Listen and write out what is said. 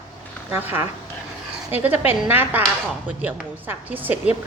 นะคะ นี่ก็จะเป็นหน้าตาของก๋วยเตี๋ยวหมูสับที่เสร็จเรียบ